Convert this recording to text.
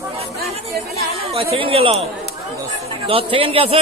কয় সেকেন্ড গেল? 10 সেকেন্ড গেছে।